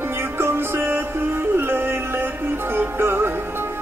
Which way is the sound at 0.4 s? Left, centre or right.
Right.